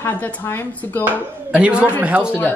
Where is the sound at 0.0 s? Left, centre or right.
Left.